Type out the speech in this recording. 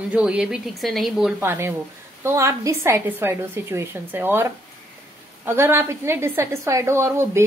समझो, ये भी ठीक से नहीं बोल पा रहे हैं वो, तो आप डिससेटिस्फाइड हो सिचुएशन से। और अगर आप इतने डिससेटिस्फाइड हो और वो।